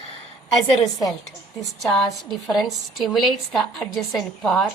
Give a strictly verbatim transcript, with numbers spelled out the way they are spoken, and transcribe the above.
As a result, this charge difference stimulates the adjacent part.